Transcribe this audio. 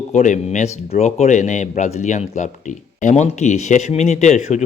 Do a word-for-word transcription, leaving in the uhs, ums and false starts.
করে match draw করে নেয় ব্রাজিলিয়ান ক্লাবটি। এমনকি শেষ মিনিটের সুযোগ।